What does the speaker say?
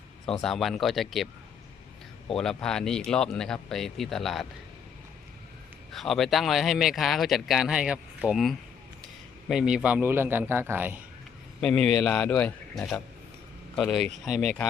2-3 วันก็จะเก็บ โหระพานี้อีกรอบนะครับ ไปที่ตลาด เอาไปตั้งไว้ให้แม่ค้าเขาจัดการให้ครับ ผม ไม่มีความรู้เรื่องการค้าขาย ไม่มีเวลาด้วยนะครับ ก็เลยให้แม่ค้า